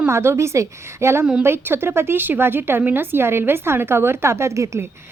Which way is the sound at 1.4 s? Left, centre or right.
Right.